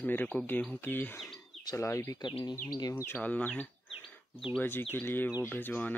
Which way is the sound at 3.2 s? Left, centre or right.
Centre.